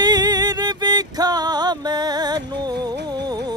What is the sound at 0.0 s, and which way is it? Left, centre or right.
Music, centre.